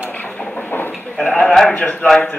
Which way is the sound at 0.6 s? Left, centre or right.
Left.